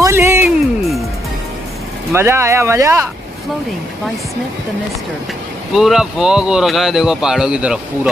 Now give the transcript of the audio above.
मजा आया मजा। Floating by Smith the Mister. पूरा फॉग हो रखा है देखो पहाड़ों की तरफ पूरा।